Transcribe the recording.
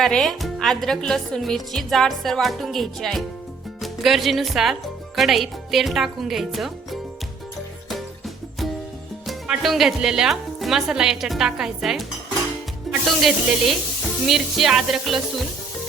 अरे अद्रक, लसूण, मिरची जाडसर वाटून घ्यायची आहे. गरजेनुसार कढईत तेल टाकून घ्यायचं. वाटून घेतलेला मसाला याच्यात टाकायचा आहे. वाटून घेतलेली मिरची, अद्रक, लसूण.